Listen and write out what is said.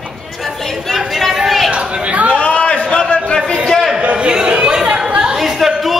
No, it's not a traffic jam. It's the two.